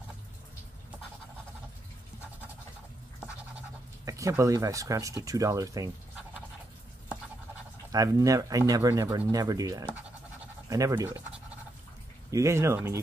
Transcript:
I can't believe I scratched a $2 thing. I never, never, never do that. I never do it. You guys know, I mean, you